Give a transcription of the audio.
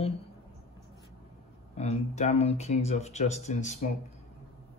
And Diamond Kings of Justin Smoak.